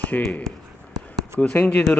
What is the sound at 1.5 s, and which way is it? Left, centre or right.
Speech, left.